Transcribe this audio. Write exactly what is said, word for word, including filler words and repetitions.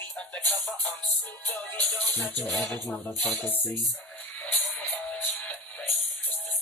Undercover, I'm Snoop Doggy Dogg. Not your average motherfucker, see?